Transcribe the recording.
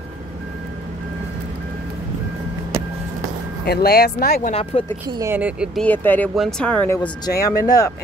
And last night when I put the key in, it did that. It wouldn't turn. It was jamming up.